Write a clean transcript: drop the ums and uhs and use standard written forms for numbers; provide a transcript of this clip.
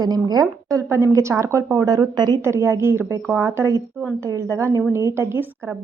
ನಿಮಗೆ ಸ್ವಲ್ಪ charcoal powder ತರಿ ತರಿಯಾಗಿ ಇರಬೇಕು. ಆ ಥರ ಇತ್ತು ಅಂತ ಹೇಳಿದಾಗ ನೀವು ನೀಟಾಗಿ ಸ್ಕ್ರಬ್.